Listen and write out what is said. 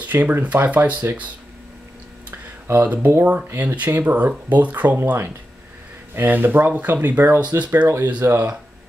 It's chambered in 5.56. The bore and the chamber are both chrome lined. And the Bravo Company barrels, this barrel is